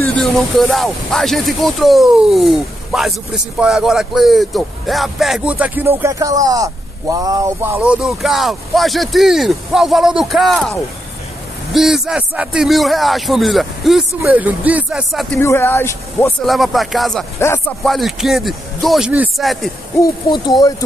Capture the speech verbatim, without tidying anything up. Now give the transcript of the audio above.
Vídeo no canal, a gente encontrou. Mas o principal é agora, Cleiton, é a pergunta que não quer calar. Qual o valor do carro? Ó, argentino, qual o valor do carro? dezessete mil reais, família. Isso mesmo, dezessete mil reais. Você leva pra casa essa Palio Weekend dois mil e sete, um ponto oito.